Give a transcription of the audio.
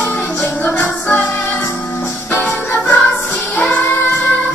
In Jingle Bell Square, in the frosty air.